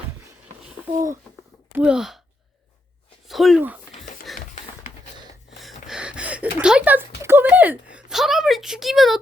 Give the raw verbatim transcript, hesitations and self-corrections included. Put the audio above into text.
어, 뭐야. 설마. 타이탄 스피커맨! 사람을 죽이면.